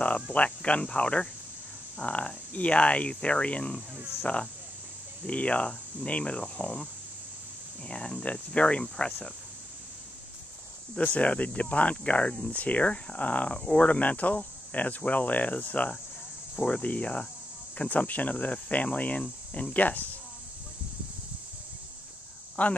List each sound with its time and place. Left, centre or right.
0.0 s speech: left
7.9 s speech: centre
11.0 s speech: left
22.6 s speech: left